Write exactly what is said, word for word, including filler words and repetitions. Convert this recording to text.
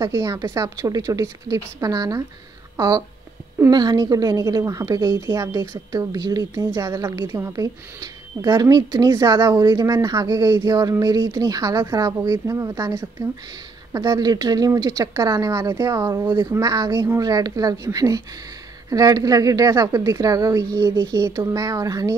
कि यहाँ पे सब छोटी छोटी सी क्लिप्स बनाना। और मैं हनी को लेने के लिए वहाँ पे गई थी। आप देख सकते हो भीड़ इतनी ज़्यादा लग गई थी वहाँ पे, गर्मी इतनी ज़्यादा हो रही थी। मैं नहा के गई थी और मेरी इतनी हालत ख़राब हो गई थी ना, मैं बता नहीं सकती हूँ। मतलब लिटरली मुझे चक्कर आने वाले थे। और वो देखो मैं आ गई हूँ रेड कलर की, मैंने रेड कलर की ड्रेस आपको दिख रहा होगा, ये देखिए। तो मैं और हनी।